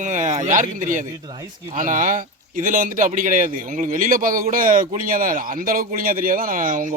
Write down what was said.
யாருக்கும் தெரியாது. ஆனால் இதில் வந்துட்டு அப்படி கிடையாது. உங்களுக்கு வெளியில் பார்க்க கூட கூலிங்காக தான், அந்த அளவுக்கு கூலிங்காக தெரியாது. ஆனால் உங்கள்